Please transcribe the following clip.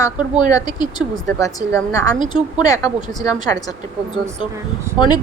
করবো ওই রাতে কিচ্ছু বুঝতে পারছিলাম না। আমি চুপ করে একা বসেছিলাম 4:30 পর্যন্ত। অনেক।